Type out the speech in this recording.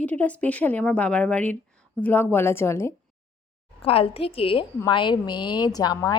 ভিডিওটা স্পেশালি আমার বাবার বাড়ির ভ্লগ বলা চলে। কাল থেকে মায়ের মেয়ে, জামাই।